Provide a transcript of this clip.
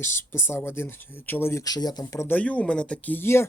Писав один чоловік, що я там продаю, у мене такі є.